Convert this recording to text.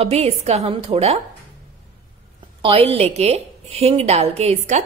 अभी इसका हम थोड़ा ऑयल लेके हींग डाल के इसका